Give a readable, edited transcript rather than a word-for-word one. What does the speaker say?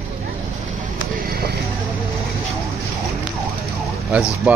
This is